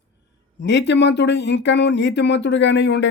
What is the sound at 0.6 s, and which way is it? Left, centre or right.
Speech, left.